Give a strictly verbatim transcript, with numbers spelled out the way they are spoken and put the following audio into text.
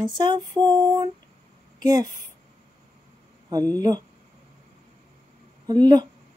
Cellphone. Gift. Hala. Hala.